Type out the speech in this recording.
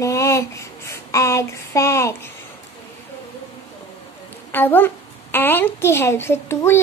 Egg, fag. अब हम and की हेल्प से टू।